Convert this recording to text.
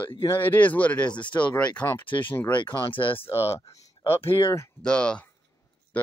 You know, it is what it is. It's still a great competition, great contest. Up here, the